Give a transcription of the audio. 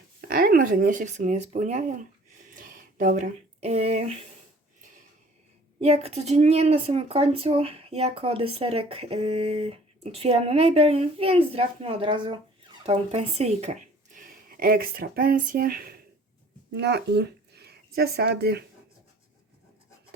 Ale marzenia się w sumie spełniają. Dobra. Jak codziennie na samym końcu, jako deserek otwieramy Maybelline, więc zdrapmy od razu tą pensyjkę. Ekstra pensję. No i zasady.